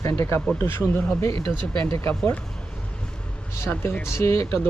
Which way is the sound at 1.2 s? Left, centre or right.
Left.